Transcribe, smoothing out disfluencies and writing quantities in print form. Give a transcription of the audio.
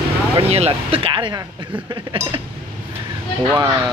Coi như là tất cả đây ha. Wow.